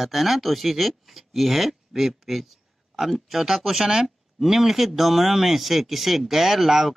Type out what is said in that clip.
जाता है ना, तो इसी से ये है वेब पेज। अब चौथा क्वेश्चन है, निम्नलिखित दोनों में से किसे गैर लाभ।